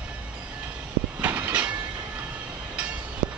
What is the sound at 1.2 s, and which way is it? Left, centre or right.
Train, right.